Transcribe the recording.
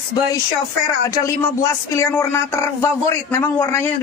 By Syafera ada 15 pilihan warna terfavorit. Memang warnanya yang